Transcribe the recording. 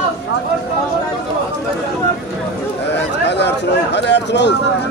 Evet, hadi Ertuğrul, hadi Ertuğrul.